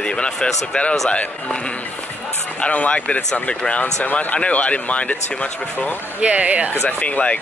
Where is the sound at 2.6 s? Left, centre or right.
Left.